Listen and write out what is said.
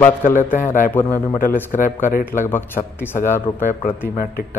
बात कर लेते हैं। रायपुर में भी मेटल स्क्रैप का रेट लगभग 36,000 रुपये प्रति मैट्रिक टन।